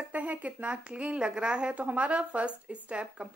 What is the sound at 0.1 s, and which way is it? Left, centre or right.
A woman's voice, right.